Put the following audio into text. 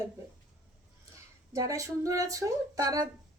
লাগবে। যারা সুন্দর আছো তারা।